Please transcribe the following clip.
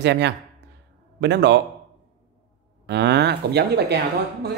Xem nha. Bên Ấn Độ cũng giống như bài kèo thôi, không có.